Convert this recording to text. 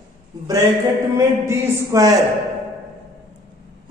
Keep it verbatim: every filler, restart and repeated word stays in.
Bracket में D square.